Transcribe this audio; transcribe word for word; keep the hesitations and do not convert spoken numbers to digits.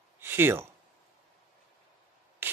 Heel.